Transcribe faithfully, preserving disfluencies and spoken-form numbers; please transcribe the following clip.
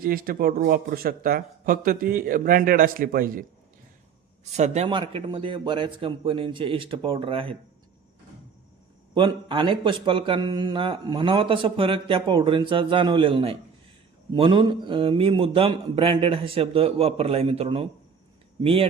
East powder वापरू शकता, फक्त ती ब्रँडेड असली पाहिजे. सध्या मार्केटमध्ये बऱ्याच कंपन्यांचे ईस्ट पावडर आहेत, पण अनेक पशुपालकांना म्हणावा तसा फरक त्या पावडरींचा जाणवलेला नाही. म्हणून अ, मी मुद्दाम ब्रँडेड हा शब्द वापरला आहे. मित्रांनो, मी या.